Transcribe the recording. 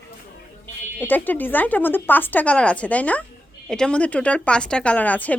এটা একটা ডিজাইন, এটার মধ্যে 5টা কালার আছে, তাই না? এটার মধ্যে টোটাল 5টা কালার আছে।